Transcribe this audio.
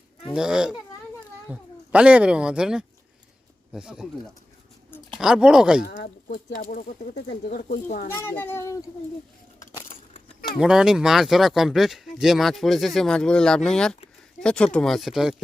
পালিয়ে যাবে রে মামা, ধরে না। আর বড় কাই। মোটামুটি মাছ ধরা কমপ্লিট। যে মাছ পড়েছে সে মাছ বলে লাভ নেই আর, সে ছোট্ট মাছ সেটা।